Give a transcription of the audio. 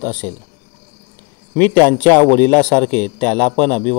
असेल. मी त्यांच्या वडिलासारखे त्याला पण.